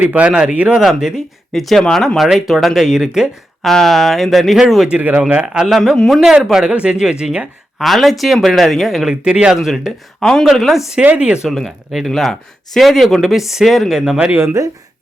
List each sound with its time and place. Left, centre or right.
0.0 s speech: right
0.8 s speech: centre
1.8 s speech: centre
2.1 s speech: centre
3.7 s speech: centre
4.9 s speech: right
5.6 s speech: centre
9.0 s speech: centre
10.2 s speech: centre
10.4 s speech: centre
11.0 s speech: right
11.4 s speech: centre